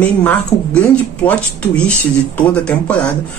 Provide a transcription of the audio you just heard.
Marca o grande plot twist de toda a temporada.